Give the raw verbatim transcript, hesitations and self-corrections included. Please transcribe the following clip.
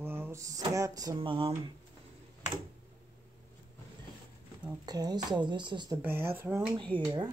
It's got some, um, okay, so this is the bathroom here.